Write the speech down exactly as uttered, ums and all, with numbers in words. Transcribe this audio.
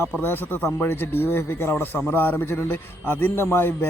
ആ പ്രദേശത്ത് തമ്പടിച്ച് ഡിവൈഎഫ്ഐക്കാർ അവിടെ സമരം ആരംഭിച്ചിട്ടുണ്ട്. അതിന്റെമായി.